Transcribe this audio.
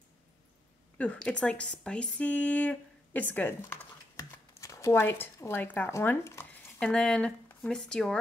Ooh, it's like spicy. It's good. Quite like that one. And then Miss Dior.